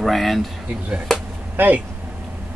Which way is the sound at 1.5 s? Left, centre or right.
Right.